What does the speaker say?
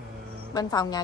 Bên phòng nhà.